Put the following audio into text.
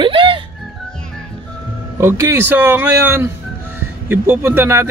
Really? Okay, so ngayon, ipupunta natin.